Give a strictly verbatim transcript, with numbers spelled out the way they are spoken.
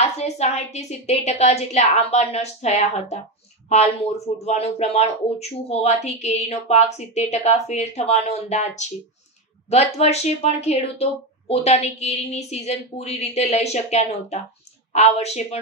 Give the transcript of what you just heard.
આશરે સાહીઠથી સિત્તેર ટકા જેટલા આંબા નષ્ટ થયા હતા. હાલ મોર ફૂટવાનું પ્રમાણ ઓછું હોવાથી કેરીનો પાક સિત્તેર ટકા ફેલ થવાનો અંદાજ છે. ગત વર્ષે પણ ખેડૂતો પોતાની કેરીની સિઝન પૂરી રીતે લઈ શક્યા નહોતા. આ વર્ષે પણ.